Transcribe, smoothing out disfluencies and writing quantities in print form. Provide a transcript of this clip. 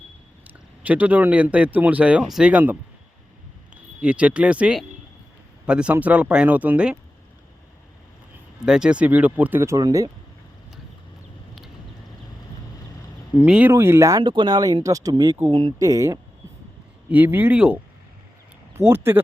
చెట్టు చూడండి ఎంత ఎత్తు మొలిసాయో. శ్రీగంధం. ఈ చెట్లేసి 10 సంవత్సరాల పైన అవుతుంది. దయచేసి ఈ వీడియో పూర్తిగా చూడండి. మీరు ఈ ల్యాండ్ కొనాల ఇంట్రెస్ట్ మీకు ఉంటే ఈ వీడియో పూర్తిగా.